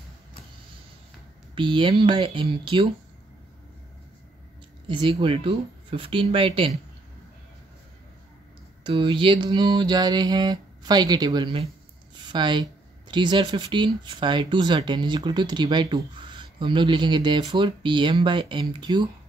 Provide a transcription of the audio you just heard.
PM by MQ is equal to 15 by 10। तो ये दोनों जा रहे हैं 5 के टेबल में, 5 3 ज़ार 15, 5 2 ज़ार 10 is equal to 3 by 2। तो हम लोग लिखेंगे therefore PM by MQ।